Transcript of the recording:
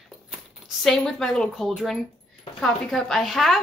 Same with my little cauldron coffee cup. I have